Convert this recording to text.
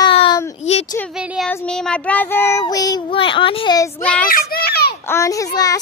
YouTube videos. Me and my brother, we went on his last.